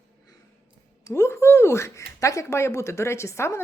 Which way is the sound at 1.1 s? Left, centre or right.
Left.